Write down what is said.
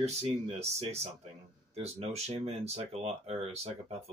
You're seeing this, say something. There's no shame in psychopathological.